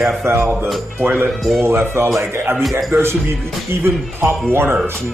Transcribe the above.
AFL, the Toilet Bowl FL. Like, I mean, there should be even Pop Warner.